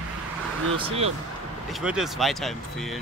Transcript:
Museum. Ich würde es weiterempfehlen.